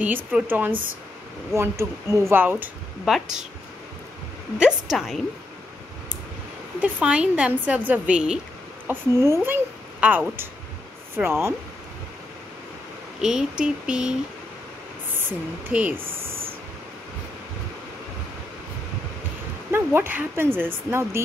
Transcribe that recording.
These protons want to move out, but this time they find themselves a way of moving out from ATP synthase. Now what happens is, now